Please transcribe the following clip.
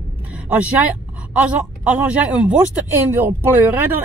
Als jij een worst erin wil pleuren, dan